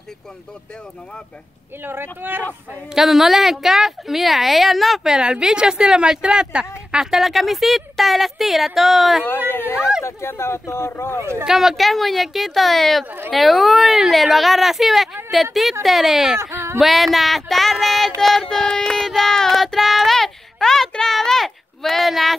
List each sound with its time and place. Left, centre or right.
1.8 s speech: right
2.9 s a woman's voice: centre
5.1 s a woman's voice: centre
9.5 s speech: left
10.2 s speech: left
11.1 s speech: right
11.4 s a woman's voice: centre
16.3 s speech: right
16.7 s a woman's voice: centre
18.2 s child singing: centre
21.1 s a sound: centre